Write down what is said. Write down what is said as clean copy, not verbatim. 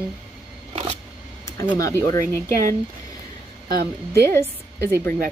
I will not be ordering again. This is a bring back.